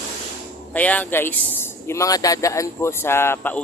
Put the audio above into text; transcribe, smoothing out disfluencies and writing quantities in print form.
Kaya guys, yung mga dadaan po sa